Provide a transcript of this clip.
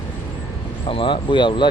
Ama bu yavrular